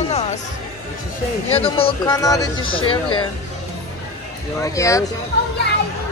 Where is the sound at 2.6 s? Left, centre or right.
Left.